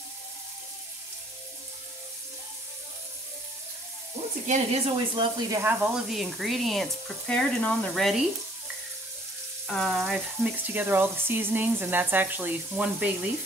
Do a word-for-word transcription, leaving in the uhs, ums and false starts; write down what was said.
Once again, it is always lovely to have all of the ingredients prepared and on the ready. Uh, I've mixed together all the seasonings, and that's actually one bay leaf.